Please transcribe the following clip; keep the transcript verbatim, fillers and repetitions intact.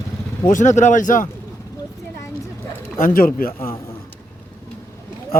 ബൂസ്റ്റിന് എത്ര പൈസ? അഞ്ച് റുപ്യ. ആ ആ.